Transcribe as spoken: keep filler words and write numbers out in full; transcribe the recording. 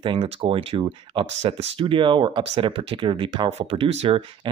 That's going to upset the studio or upset a particularly powerful producer. And